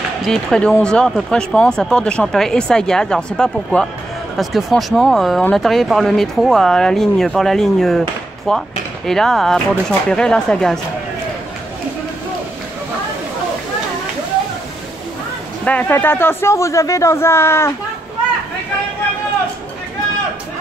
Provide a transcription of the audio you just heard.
Il est près de 11h à peu près, je pense, à Porte de Champerret, et ça gaze. Alors, je sais pas pourquoi, parce que franchement, on est arrivé par le métro par la ligne 3, et là, à Porte de Champerret, là, ça gaze. Ben, faites attention, vous avez dans un...